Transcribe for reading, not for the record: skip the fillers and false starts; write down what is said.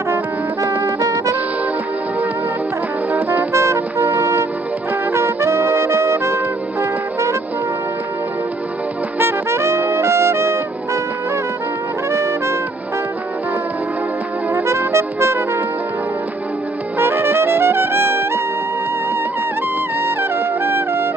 (no speech)